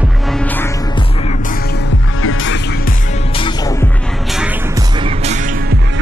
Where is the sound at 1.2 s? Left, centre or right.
Left.